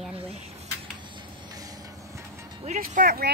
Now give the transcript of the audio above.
Anyway. We just brought.